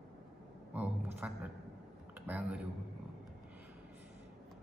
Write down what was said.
Wow, một phát là ba người đều.